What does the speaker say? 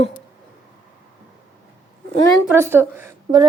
Ну, він просто бере.